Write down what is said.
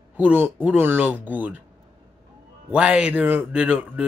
Who don't love good? Why they